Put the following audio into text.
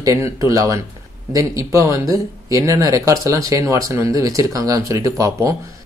10 to 11. தென் இப்போ வந்து என்னென்ன ரெக்கார்ட்ஸ் எல்லாம் ஷேன் வாட்சன் வந்து வச்சிருக்காங்க அப்படின்னு சொல்லிட்டு பார்ப்போம்.